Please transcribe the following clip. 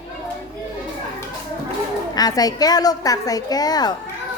ใส่แก้วลูกตักใส่แก้ว